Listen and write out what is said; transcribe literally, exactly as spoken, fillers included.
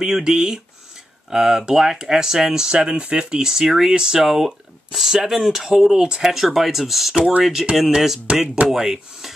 D uh, Black S N seven fifty series. So seven total terabytes of storage in this big boy.